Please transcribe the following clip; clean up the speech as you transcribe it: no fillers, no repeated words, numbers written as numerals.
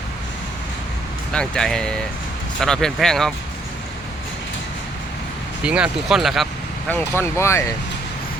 ตั้งใจให้สำหรับเพื่อนแพงครับ ทีมงานทุกคนแหละครับ ทั้งคอนบอย